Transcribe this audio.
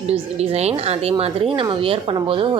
Design. அதே மாதிரி நம்ம வியர் பண்ணும்போது.